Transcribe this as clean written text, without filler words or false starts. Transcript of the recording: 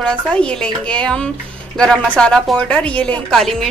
थोड़ा सा। ये लेंगे हम गरम मसाला पाउडर, ये लेंगे काली मिर्च।